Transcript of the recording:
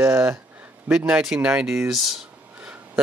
Mid-1990s.